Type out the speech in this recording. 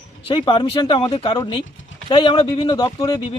সেই পারমিশনটা আমাদের কারোর নেই। তাই আমরা বিভিন্ন দপ্তরে বিভিন্ন।